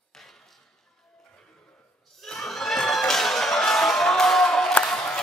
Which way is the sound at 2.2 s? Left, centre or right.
Centre.